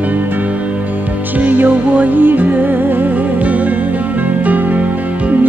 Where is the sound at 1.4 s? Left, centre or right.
Right.